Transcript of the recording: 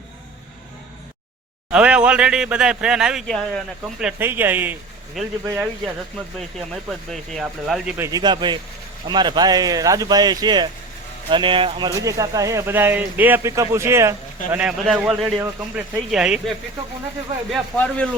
હવે ઓલરેડી બધા ફ્રેન્ડ આવી ગયા છે અને કમ્પ્લીટ થઈ ગયા છે. વેલજીભાઈ આવી ગયા, જસમતભાઈ છે, મહિપતભાઈ છે, આપણે લાલજીભાઈ, જીગાભાઈ, અમારે ભાઈ રાજુભાઈ છે અને અમારે વિજય કાકા છે. બધા બે પિકઅપ છે અને બધા ઓલરેડી હવે કમ્પ્લીટ થઈ ગયા છે. બે પિકઅપ નથી ભાઈ, બે ફોર વ્હીલ.